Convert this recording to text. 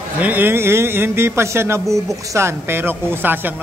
Hindi pa siya nabubuksan pero kusa siyang.